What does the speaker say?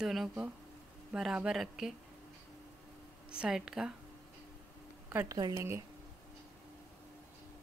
दोनों को बराबर रख के साइड का कट कर लेंगे।